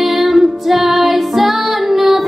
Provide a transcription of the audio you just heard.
Dies another.